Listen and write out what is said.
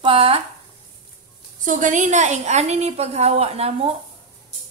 Pa. So ganina ing ani ni paghawa namo.